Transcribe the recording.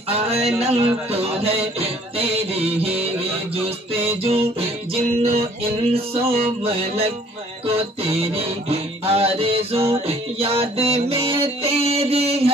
आलम को है तेरी ही जुस्तजू, जिन्नो इंसो मलक को तेरी आरज़ू, याद में तेरी।